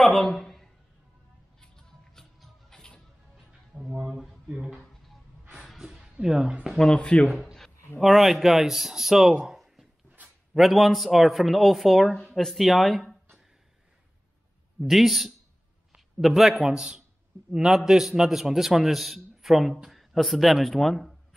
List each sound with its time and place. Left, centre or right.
0.0 s a sound: centre
1.6 s music: centre
3.7 s speech: centre
5.6 s a sound: centre
6.2 s a man's voice: centre
6.8 s speech: centre
8.0 s speech: centre
10.2 s a sound: right
10.5 s speech: centre
14.8 s a man's voice: centre